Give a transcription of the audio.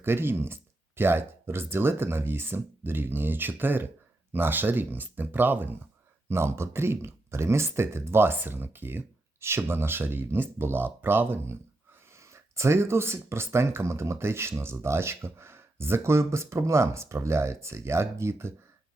Рівність 5 розділити на 8 дорівнює 4. Наша рівність неправильна. Нам потрібно перемістити два сірники, щоб наша рівність була правильною. Це є досить простенька математична задачка, з якою без проблем справляються як діти,